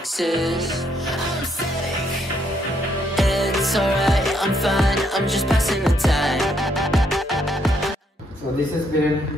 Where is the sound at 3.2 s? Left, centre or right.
Centre.